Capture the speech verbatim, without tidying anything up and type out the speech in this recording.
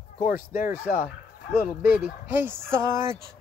Of course, there's a uh, little bitty. Hey, Sarge.